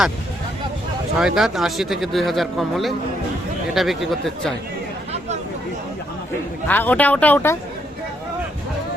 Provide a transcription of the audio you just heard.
6 দাঁত, 80 থেকে 2000 কম হলে এটা বিক্রি করতে চায়। আর ওটা ওটা ওটা।